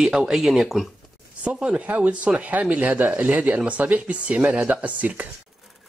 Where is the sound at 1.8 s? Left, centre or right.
Right.